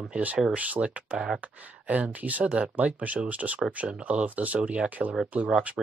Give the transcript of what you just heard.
His hair slicked back, and he said that Mike Mageau's description of the Zodiac Killer at Blue Rock